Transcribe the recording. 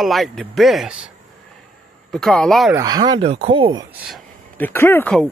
Like the best, because a lot of the Honda Accords, the clear coat.